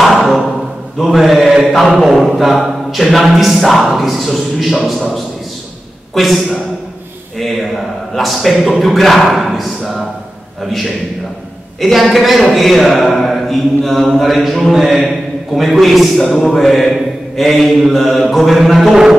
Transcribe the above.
Dove talvolta c'è l'antistato che si sostituisce allo Stato stesso. Questo è l'aspetto più grave di questa vicenda. Ed è anche vero che in una regione come questa, dove è il governatore